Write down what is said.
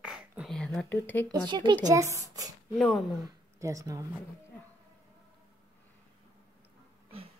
Yeah, not too thick, not too It should be thin. Just normal. Just normal. Okay.